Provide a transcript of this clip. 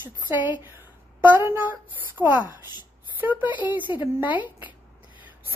Should say butternut squash. Super easy to make.